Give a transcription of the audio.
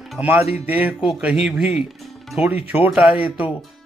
हमारी देह को कहीं भी थोड़ी चोट आए तो।